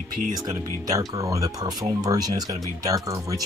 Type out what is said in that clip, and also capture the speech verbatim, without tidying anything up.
P is gonna be darker, or the Parfum version is gonna be darker, rich.